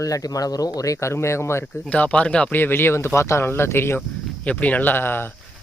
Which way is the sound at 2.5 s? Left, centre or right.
Left.